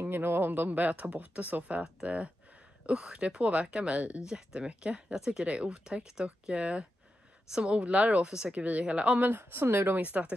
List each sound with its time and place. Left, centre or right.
0.0 s speech: right; by 9.2 s centre
9.2 s speech: right
10.1 s speech: right